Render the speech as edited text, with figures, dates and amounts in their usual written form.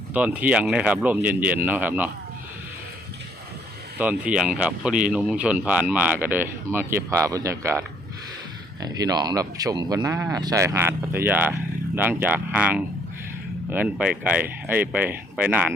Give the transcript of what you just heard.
ตอนเที่ยงนะครับลมเย็นๆเนาะครับเนาะ ตอนเที่ยงครับพอดีหนุ่มเมืองชลผ่านมาก็เลยมาเก็บภาพบรรยากาศ ให้พี่น้องรับชมกันนะชายหาดพัทยาหลังจากห่าง เหินไปไกลไอ้ไปนาน